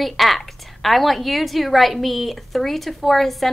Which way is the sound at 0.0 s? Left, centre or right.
Centre.